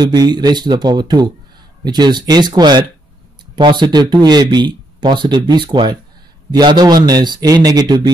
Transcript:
B raised to the power 2, which is a squared positive 2ab positive b squared. The other one is a negative b.